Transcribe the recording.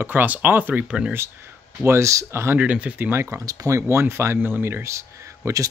Across all three printers was 150 microns, 0.15 millimeters, which is